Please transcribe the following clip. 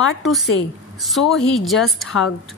What to say, so he just hugged.